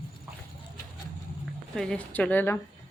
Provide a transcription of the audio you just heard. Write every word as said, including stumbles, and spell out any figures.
তো এই যে চলে এলাম।